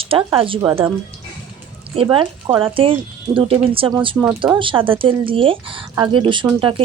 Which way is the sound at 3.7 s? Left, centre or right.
Right.